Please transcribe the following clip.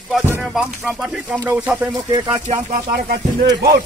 নির্বাচনে বামফ্রন্ট প্রার্থী কমরেড উষা মুখে কাশি আন্তা তারকা চিহ্নে ভোট।